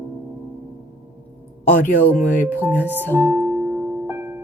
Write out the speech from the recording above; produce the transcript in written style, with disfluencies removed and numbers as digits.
어려움을 보면서.